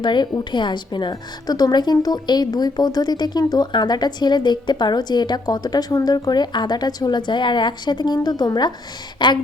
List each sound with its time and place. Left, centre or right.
0.0 s a woman's voice: left
6.1 s a woman's voice: left